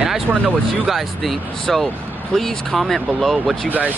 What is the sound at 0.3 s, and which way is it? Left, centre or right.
Speech, centre.